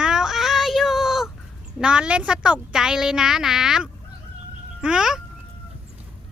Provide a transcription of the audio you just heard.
How are you? นอนเล่นซะตกใจเลยนะน้ำหืม